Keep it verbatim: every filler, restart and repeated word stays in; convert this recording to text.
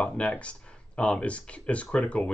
Next um, is, is critical.